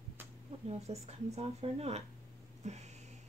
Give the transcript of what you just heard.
I don't know if this comes off or not.